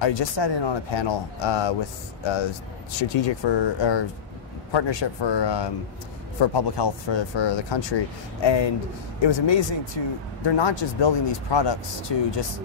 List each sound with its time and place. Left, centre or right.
0.0 s speech: left